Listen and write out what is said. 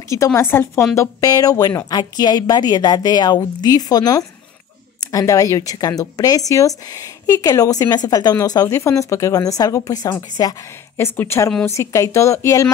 Poquito más al fondo, pero bueno, aquí hay variedad de audífonos. Andaba yo checando precios y que luego sí me hace falta unos audífonos porque cuando salgo, pues aunque sea escuchar música y todo. Y el